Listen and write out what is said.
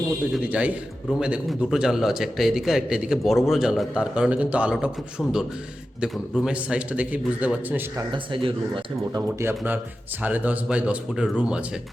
মধ্যে যদি যাই, রুমে দেখুন দুটো জানলা আছে, একটা এদিকে আর একটা এদিকে, বড় বড় জানলা, তার কারণে কিন্তু আলোটা খুব সুন্দর। দেখুন রুমের সাইজটা দেখেই বুঝতে পারছেন স্ট্যান্ডার্ড সাইজের রুম আছে, মোটামুটি আপনার 10.5 বাই 10 ফুটের রুম আছে।